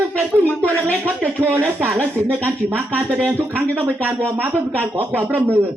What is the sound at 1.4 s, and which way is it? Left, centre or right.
Speech, right.